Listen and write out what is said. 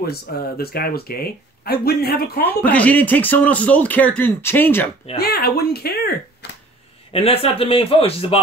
Was this guy was gay, I wouldn't have a problem about it. Because you didn't take someone else's old character and change him. Yeah, I wouldn't care. And that's not the main focus. It's about